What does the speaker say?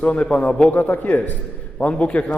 Strony Pana Boga tak jest. Pan Bóg jak nam